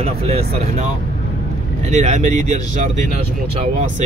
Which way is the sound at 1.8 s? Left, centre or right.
Right.